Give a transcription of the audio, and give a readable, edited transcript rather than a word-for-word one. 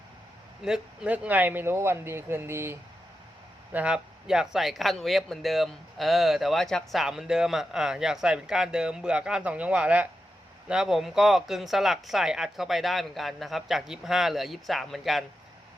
นึกไงไม่รู้วันดีคืนดี นะครับ อยากใส่ก้านเวฟเหมือนเดิม เออ แต่ว่าชัก3เหมือนเดิมอ่ะอยากใส่เป็นก้านเดิมเบื่อก้าน2จังหวะแล้ว นะครับผมก็กึงสลักใส่อัดเข้าไปได้เหมือนกันนะครับ จาก25เหลือ23เหมือนกัน